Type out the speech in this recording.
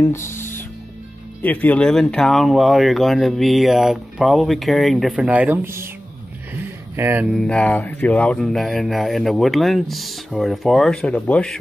If you live in town, well, you're going to be probably carrying different items. And if you're out in the woodlands or the forest or the bush.